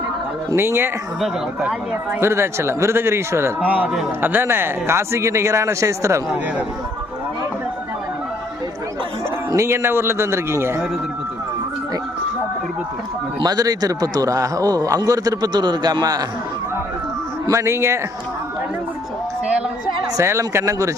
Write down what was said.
நீங்க? விருதாச்சலம், விருதகிரீஸ்வரர். அதானே காசிக்கு நிகரான சேஸ்திரம். நீங்க என்ன ஊர்ல இருந்து வந்திருக்கீங்க? மதுரை திருப்பத்தூரா? ஓ, அங்க ஒரு திருப்பத்தூர் இருக்காம்மா. அம்மா நீங்க? சேலம் கன்னங்குறிச்சி.